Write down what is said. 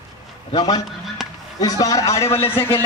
रमन इस बार आड़े बल्ले से खेलने।